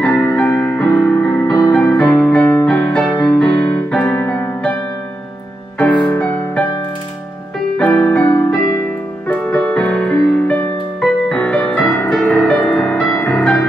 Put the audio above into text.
(no speech)